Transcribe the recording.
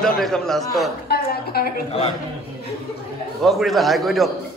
দেখাম লাষ্টত। অ খুৰী, এটা হাই কৰি দিয়ক।